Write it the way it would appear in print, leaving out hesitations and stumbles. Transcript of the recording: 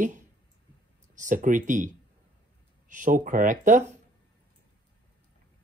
Security, show character.